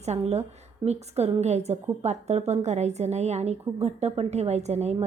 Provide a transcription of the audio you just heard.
चांगलं मिक्स करून घ्यायचं. खूप पातळ पण करायचं नाही आणि खूप घट्ट पण ठेवायचं नाही.